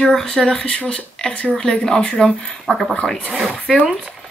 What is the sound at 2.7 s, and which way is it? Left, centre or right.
Speech, centre.